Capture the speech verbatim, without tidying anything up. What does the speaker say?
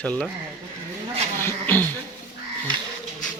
ইনশাল্লাহ।